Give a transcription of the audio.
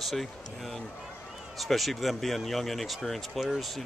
And especially them being young, inexperienced players.